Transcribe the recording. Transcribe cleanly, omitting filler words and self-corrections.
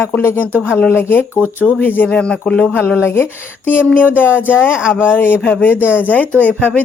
করলে কিন্তু ভালো লাগে, কচু ভেজে রান্না করলেও ভালো লাগে। তো এমনিও দেওয়া যায়, আবার এভাবে দেওয়া যায়। তো এভাবে।